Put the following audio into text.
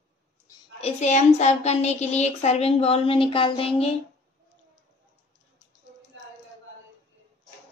इसे हम सर्व करने के लिए एक सर्विंग बाउल में निकाल देंगे।